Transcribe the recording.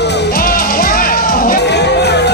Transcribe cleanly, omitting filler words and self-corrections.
哇，好厉害！